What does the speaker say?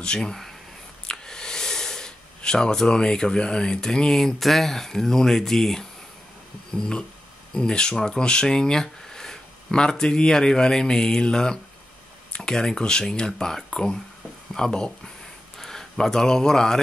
Oggi. Sabato e domenica ovviamente niente, lunedì nessuna consegna, martedì arriva l'email che era in consegna il pacco. Vabbè, vado a lavorare.